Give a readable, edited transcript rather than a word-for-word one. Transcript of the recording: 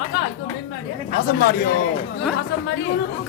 아가 이거 몇 마리야? 다섯 마리요. 이거 다섯 마리?